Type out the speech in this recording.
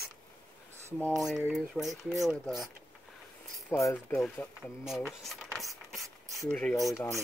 Small areas right here where the fuzz builds up the most. It's usually always on the